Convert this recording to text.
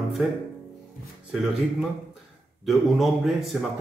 En fait, c'est le rythme de Un hombre se.